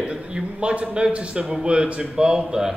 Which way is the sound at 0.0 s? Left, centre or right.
Right.